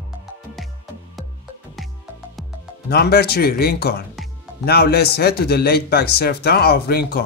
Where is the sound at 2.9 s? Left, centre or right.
Left.